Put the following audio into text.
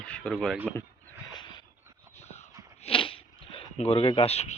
শুরু করে একদম। গরুকে ঘাস।